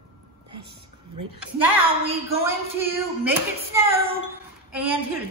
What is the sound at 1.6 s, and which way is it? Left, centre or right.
A woman's voice, centre.